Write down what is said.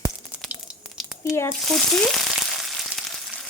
পেঁয়াজ কুচি।